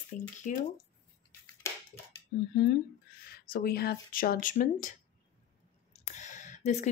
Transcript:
Thank you. So we have Judgment. This could